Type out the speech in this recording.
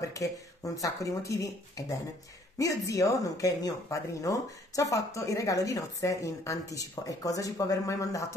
Perché un sacco di motivi? Ebbene, mio zio, nonché mio padrino, ci ha fatto il regalo di nozze in anticipo. E cosa ci può aver mai mandato?